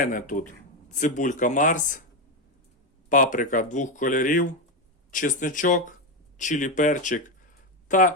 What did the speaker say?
Мене тут цибулька Марс, паприка двох кольорів, чесничок, чилі перчик та